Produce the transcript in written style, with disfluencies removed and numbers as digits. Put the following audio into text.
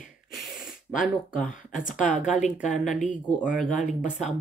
Maano ka, at saka galing ka naligo or galing basa ang